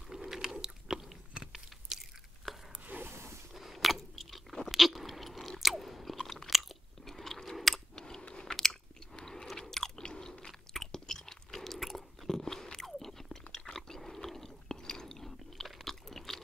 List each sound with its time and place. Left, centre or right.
0.1 s chewing: centre
2.5 s a sound: centre
2.9 s wild animals: right
3.5 s chewing: centre
4.6 s crunch: centre
5.6 s chewing: centre
7.9 s a sound: centre
9.1 s chewing: centre